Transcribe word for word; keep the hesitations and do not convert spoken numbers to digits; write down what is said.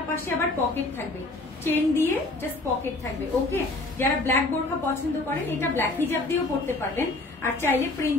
পাশে আবার পকেট থাকবে, চেন দিয়ে জাস্ট পকেট থাকবে। ওকে, যারা ব্ল্যাক বোরখা পছন্দ করেন, এটা ব্ল্যাক হিজাব দিয়েও পরতে পারবেন, আর চাইলে প্রিন্ট।